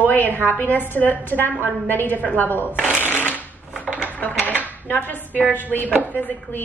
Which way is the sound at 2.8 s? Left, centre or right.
Left.